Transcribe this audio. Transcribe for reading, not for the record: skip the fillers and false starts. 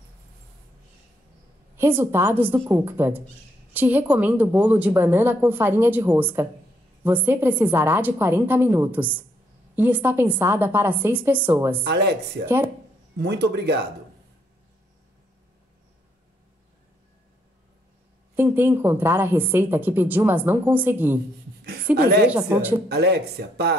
Resultados do Cookpad. Te recomendo bolo de banana com farinha de rosca. Você precisará de 40 minutos. E está pensada para 6 pessoas. Alexia, muito obrigado. Tentei encontrar a receita que pediu, mas não consegui. Se deseja continuar. Alexia, para.